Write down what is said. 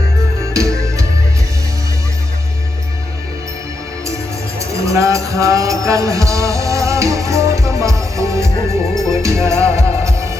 นาคากันหา โคตมะบูชา